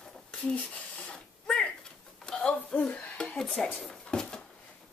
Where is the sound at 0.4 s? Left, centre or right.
Left.